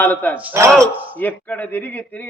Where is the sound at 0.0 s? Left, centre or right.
Left.